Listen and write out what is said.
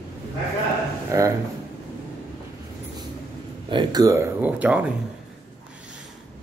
À. Đấy, cửa có con chó này.